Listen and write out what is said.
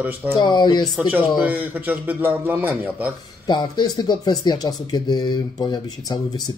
Reszta To jest chociażby dla Mania, tak? Tak, to jest tylko kwestia czasu, kiedy pojawi się cały wysyp.